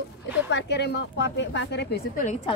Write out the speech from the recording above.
Itu parkirnya mau parkirnya besok itu lagi.